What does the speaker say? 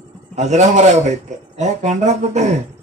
ಅಜರಾಮರ ಹೋಯ್ತು. ಏ ಕಂಡ್ರಾಪಟ್ಟೆ.